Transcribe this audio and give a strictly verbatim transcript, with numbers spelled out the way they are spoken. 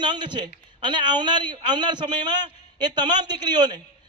અંગ છે અને આવનારી આવનાર સમયમાં એ તમામ દીકરીઓને.